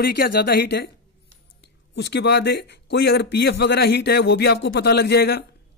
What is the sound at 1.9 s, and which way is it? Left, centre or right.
A man's voice, left.